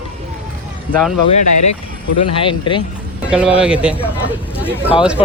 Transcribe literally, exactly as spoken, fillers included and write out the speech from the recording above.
जाऊन बघूया डायरेक्ट कुठून आहे एंट्री. चिखल बघा किती पाऊस.